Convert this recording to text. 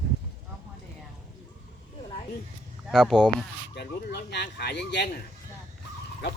ครับผม จะลุ้นแล้วยางขายแย่งๆน่ะ แล้ว